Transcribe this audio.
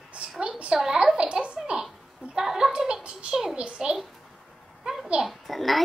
Squeaks all over, doesn't it? You've got a lot of it to chew, you see, haven't you? Is that nice?